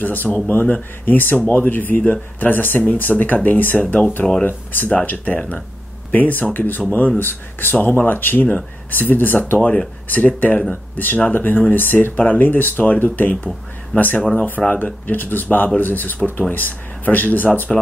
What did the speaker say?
Civilização romana e em seu modo de vida traz as sementes da decadência da outrora cidade eterna. Pensam aqueles romanos que sua Roma latina, civilizatória, seria eterna, destinada a permanecer para além da história e do tempo, mas que agora naufraga diante dos bárbaros em seus portões, fragilizados pela